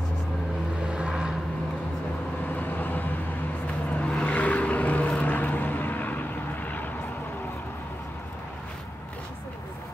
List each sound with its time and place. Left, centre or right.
0.8 s vehicle: centre
2.4 s vehicle: left